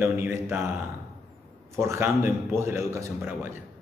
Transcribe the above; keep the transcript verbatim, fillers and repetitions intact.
La UNIBE está forjando en pos de la educación paraguaya.